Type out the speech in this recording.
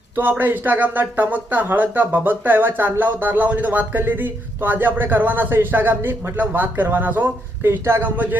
તો આપણે ઇન્સ્ટાગ્રામના ટમકતા, હળગતા, ભબકતા એવા ચાંદલાઓ તારલાઓની તો વાત કરી લીધી. તો આજે આપણે કરવાના છે ઇન્સ્ટાગ્રામની, મતલબ વાત કરવાના છો કે ઇન્સ્ટાગ્રામમાં જે